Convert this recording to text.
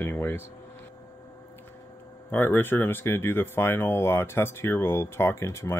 Anyways. All right, Richard, I'm just going to do the final test here. We'll talk into my